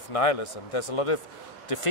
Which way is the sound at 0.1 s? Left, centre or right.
Left.